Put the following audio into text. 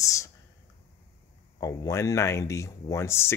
A 190, 160.